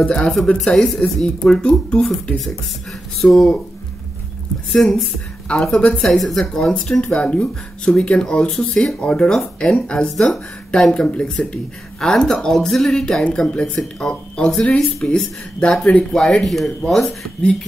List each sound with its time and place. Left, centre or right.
0.0 s speech: centre
2.3 s speech: centre
4.7 s speech: centre
16.1 s speech: centre